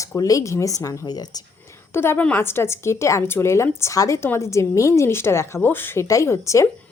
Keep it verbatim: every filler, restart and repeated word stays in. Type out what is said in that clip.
করলেই ঘেমে স্নান হয়ে যাচ্ছে। তো তারপর মাছ টাছ কেটে আমি চলে এলাম ছাদে। তোমাদের যে মেন জিনিসটা দেখাবো সেটাই হচ্ছে।